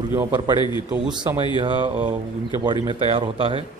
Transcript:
मुर्गियों पर पड़ेगी तो उस समय यह उनके बॉडी में तैयार होता है।